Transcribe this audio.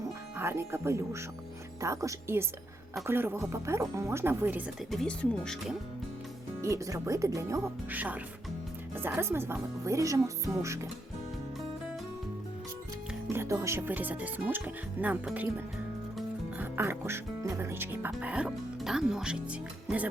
Гарний капелюшок. Також із кольорового паперу можна вирізати дві смужки і зробити для нього шарф. Зараз ми з вами виріжемо смужки. Для того, щоб вирізати смужки, нам потрібен аркуш невеличкий паперу та ножиці. Не